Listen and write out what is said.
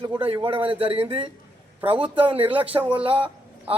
కూడా ఇవ్వడం అనేది జరిగింది. ప్రభుత్వం నిర్లక్ష్యం వల్ల.